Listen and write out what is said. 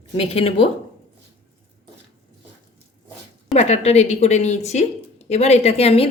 মেখে নেব। ব্যাটারটা রেডি করে নিয়েছি। এবার এটাকে আমি